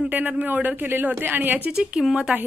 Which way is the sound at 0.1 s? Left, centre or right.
Right.